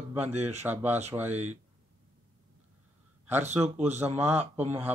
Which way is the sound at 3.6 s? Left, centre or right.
Right.